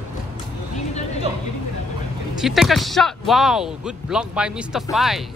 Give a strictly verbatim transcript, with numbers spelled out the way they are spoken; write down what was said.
He take a shot. Wow, good block by Mister Fai.